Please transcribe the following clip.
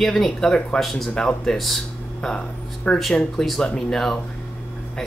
If you have any other questions about this urchin, please let me know. I